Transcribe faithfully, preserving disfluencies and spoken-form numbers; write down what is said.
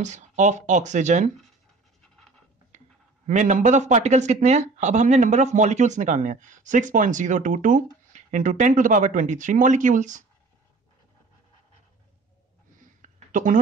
Of oxygen में number of particles कितने हैं? अब हमने number of molecules निकालने हैं, six point zero two two into ten to the power twenty three molecules. तो उन्होंने।